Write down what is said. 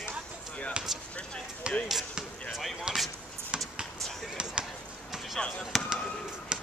Yeah. Christian. Yeah, you got the, yeah. Why you want it? Two shots.